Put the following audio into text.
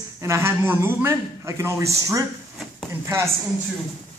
And I had more movement, I can always strip and pass into.